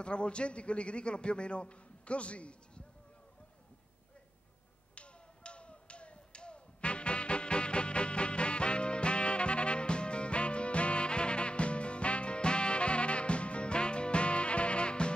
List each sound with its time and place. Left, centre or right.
0.0 s a man's voice: left
4.9 s finger snapping: left